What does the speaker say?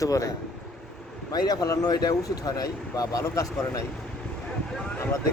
পারে। মাইরা ফেলানো এটা উচিত হয় নাই বা ভালো কাজ করে নাই। আমরা।